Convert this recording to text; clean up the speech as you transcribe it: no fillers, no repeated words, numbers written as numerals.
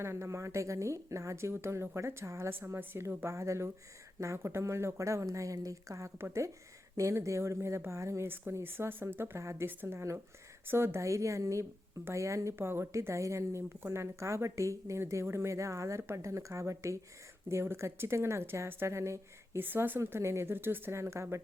అన్న మాటే కానీ నా జీవితంలో కూడా చాలా సమస్యలు, బాధలు నా కుటుంబంలో కూడా ఉన్నాయండి. కాకపోతే నేను దేవుడి మీద భారం వేసుకుని విశ్వాసంతో ప్రార్థిస్తున్నాను. సో ధైర్యాన్ని, భయాన్ని పోగొట్టి ధైర్యాన్ని నింపుకున్నాను కాబట్టి, నేను దేవుడి మీద ఆధారపడ్డాను కాబట్టి దేవుడు ఖచ్చితంగా నాకు చేస్తాడని విశ్వాసంతో నేను ఎదురు చూస్తున్నాను కాబట్టి.